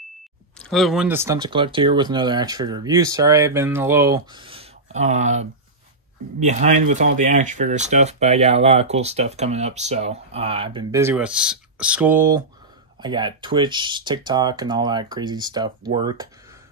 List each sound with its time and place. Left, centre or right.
0.6 s speech: centre